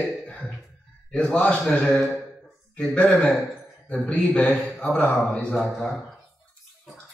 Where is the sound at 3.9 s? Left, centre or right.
Centre.